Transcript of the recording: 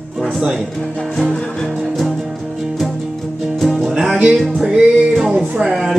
When I sing it. When I get paid on Friday.